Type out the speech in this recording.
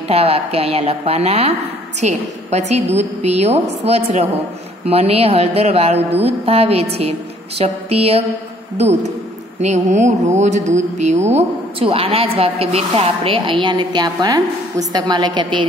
વાક્ય અહીંયા લખવાના છે. પછી દૂધ પીઓ, સ્વચ્છ રહો. મને હળદરવાળું દૂધ ભાવે છે. શક્તિયક દૂધ ને હું રોજ દૂધ પીવું છું. આના જ વાક્ય બેઠા આપણે અહીંયા ને ત્યાં પણ પુસ્તકમાં લખ્યા તે.